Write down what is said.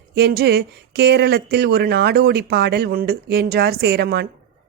என்று கேரளத்தில் ஒரு நாடோடி பாடல் உண்டு என்றார் சேரமான்.